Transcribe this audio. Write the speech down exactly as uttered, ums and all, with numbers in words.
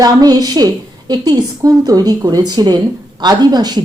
গ্রামে এসে একটি স্কুল তৈরি করেছিলেন আদিবাসী।